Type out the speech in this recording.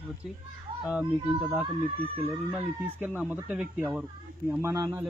వచ్చి మీకు ఇంత దాకా మీరు తీసుకెళ్ళారు. మిమ్మల్ని తీసుకెళ్ళిన మొదటి వ్యక్తి ఎవరు? మీ అమ్మ నాన్న?